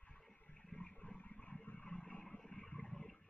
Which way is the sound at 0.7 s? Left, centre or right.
Left.